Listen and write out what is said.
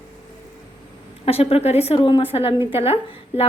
अशा प्रकारे सर्व मसाला मी त्याला.